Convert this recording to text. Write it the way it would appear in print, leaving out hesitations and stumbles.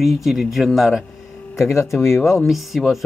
Приютили Дженнаро. Когда-то воевал вместе с его отцом.